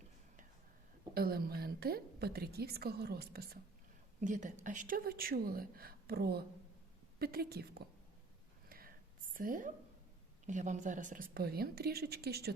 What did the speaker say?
Елементи петриківського розпису. Діти, а що ви чули про Петриківку? Це я вам зараз розповім трішечки, що